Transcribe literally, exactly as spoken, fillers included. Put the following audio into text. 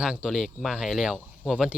ทางตัวเลขมาให้แล้วงวดวันที่